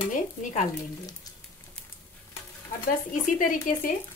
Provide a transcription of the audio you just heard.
में निकाल लेंगे। और बस इसी तरीके से।